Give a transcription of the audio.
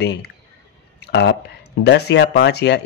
दें। आप 10 या 5 या।